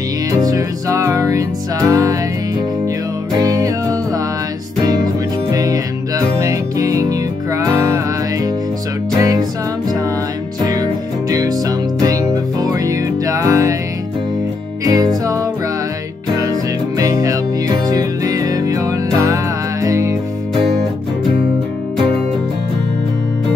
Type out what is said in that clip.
The answers are inside. You'll realize things which may end up making you cry. So take some time to do something before you die. It's alright, 'cause it may help you to live your life.